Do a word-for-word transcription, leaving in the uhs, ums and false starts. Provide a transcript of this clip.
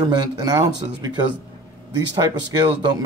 In ounces, because these type of scales don't